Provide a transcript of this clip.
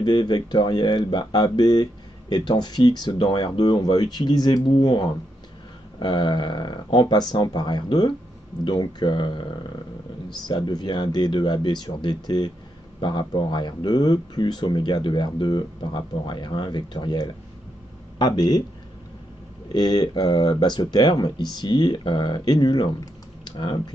Vectoriel, AB étant fixe dans R2, on va utiliser Bourre en passant par R2. Donc ça devient d de AB sur dt par rapport à R2, plus oméga de R2 par rapport à R1 vectoriel AB. Et ce terme ici est nul, hein,